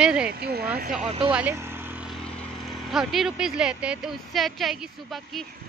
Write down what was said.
मैं रहती हूँ वहाँ से ऑटो वाले 30 रुपीज़ लेते हैं, तो उससे अच्छा है कि सुबह की।